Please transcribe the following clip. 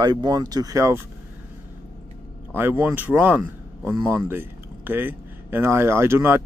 I won't run on Monday, okay? And I do not